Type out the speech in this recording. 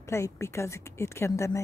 Plate because it can damage.